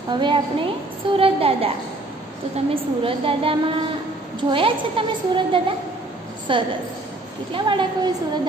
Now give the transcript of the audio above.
હવે આપણે સુરત દાદા. તો તમે સુરત દાદામાં જોયા છે? તમે સુરત દાદા? સરસ. કેટલા બાળકોએ સુરત